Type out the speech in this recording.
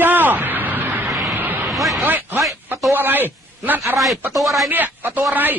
เฮ้ยเฮ้ยเฮ้ยประตูอะไร นั่นอะไร ประตูอะไรเนี่ย ประตูอะไร